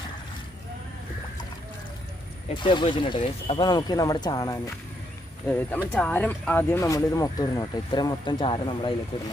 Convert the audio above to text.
8 cup വെച്ചിട്ടുണ്ട് guys. അപ്പോൾ നമുക്ക് നമ്മുടെ ചാണാൻ, നമ്മുടെ ചാരം ആദ്യം നമ്മളിത് മൊത്തം ഇടണം കേട്ടോ. ഇത്രയും മൊത്തം ചാരം നമ്മൾ അതിലേക്ക് ഇടണം.